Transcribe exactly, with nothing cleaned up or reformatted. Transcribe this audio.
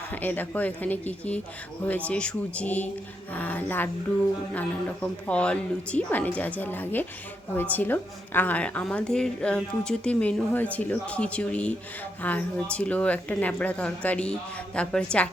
এ দেখো এখানে কি কি হয়েছে, সুজি, লাড্ডু, নানান রকম ফল, লুচি, মানে যা যা লাগে হয়েছিল। আর আমাদের পুজোতে মেনু হয়েছিল খিচুড়ি, আর হয়েছিল একটা ন্যাবড়া তরকারি, তারপরে চাট।